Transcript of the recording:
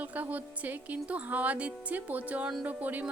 হালকা হচ্ছে, কিন্তু হাওয়া দিচ্ছে প্রচণ্ড পরিমাণ।